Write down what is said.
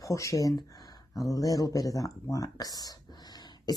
Push in a little bit of that wax. It's